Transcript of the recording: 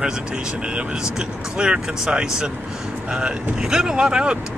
Presentation, and it was clear, concise, and you got a lot out.